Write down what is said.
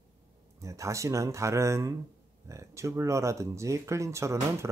다시는 다른 tubular라든지 clincher로는